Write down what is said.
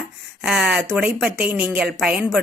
துடைப்பத்தை நீங்கள் பயன்படுத்த.